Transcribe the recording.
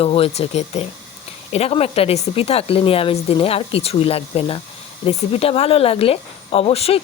হয়েছে খেতে। এরকম একটা রেসিপি থাকলে নিরামিষ দিনে আর কিছুই লাগবে না। রেসিপিটা ভালো লাগলে অবশ্যই।